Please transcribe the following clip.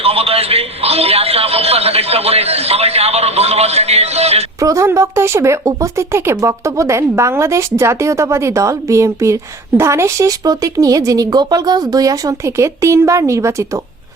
ক্ষমতা আসবে, এই আশা প্রত্যাশা ব্যক্ত করে সবাইকে আবারও ধন্যবাদ জানিয়ে। প্রধান বক্তা হিসেবে উপস্থিত থেকে বক্তব্য দেন বাংলাদেশ জাতীয়তাবাদী দল বিএনপির ধানের শীষ প্রতীক নিয়ে যিনি গোপালগঞ্জ ২ আসন থেকে তিনবার নির্বাচিত।